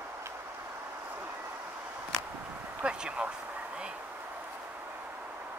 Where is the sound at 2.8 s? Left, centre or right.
Centre.